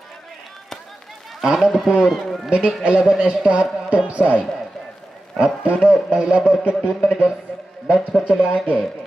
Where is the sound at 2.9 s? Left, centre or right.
Centre.